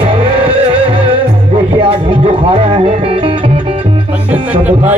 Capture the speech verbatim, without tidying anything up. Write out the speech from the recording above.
देखिए आज हम जो खा रहे हैं।